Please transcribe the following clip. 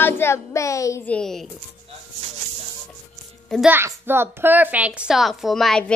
Amazing. That's the perfect song for my video.